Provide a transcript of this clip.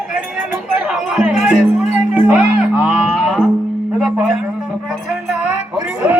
ప్రచండ.